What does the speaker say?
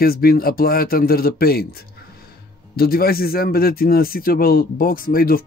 Has been applied under the paint. The device is embedded in a suitable box made of